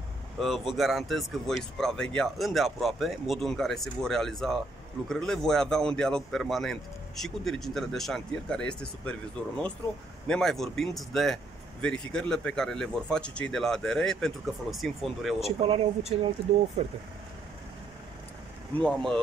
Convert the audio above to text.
Vă garantez că voi supraveghea îndeaproape modul în care se vor realiza lucrările. Voi avea un dialog permanent și cu dirigintele de șantier, care este supervizorul nostru, nemai vorbind de verificările pe care le vor face cei de la ADR, pentru că folosim fonduri europene. Ce valoare au avut celelalte două oferte? Nu am